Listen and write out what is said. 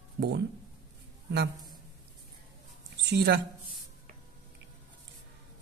4, 5. Suy ra.